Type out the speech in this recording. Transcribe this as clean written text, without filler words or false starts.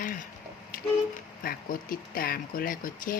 ฝากกดติดตาม กดไลค์ กดแชร์